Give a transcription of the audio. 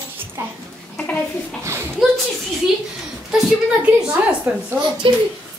Zagraj Fifę. No ci Fifi, to się nagrywa. Przestań, co?